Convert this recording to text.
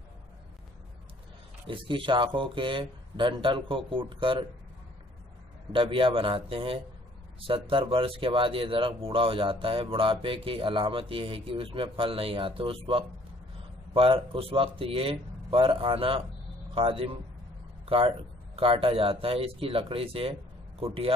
इसकी शाखों के डंठल को कूटकर डबिया बनाते हैं। 70 वर्ष के बाद ये दरख्त बूढ़ा हो जाता है। बुढ़ापे की अलामत ये है कि उसमें फल नहीं आते। उस वक्त ये पर आना खादिम काटा जाता है। इसकी लकड़ी से कुटिया।